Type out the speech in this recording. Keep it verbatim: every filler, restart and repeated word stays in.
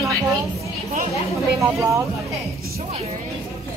My vlog? Sure.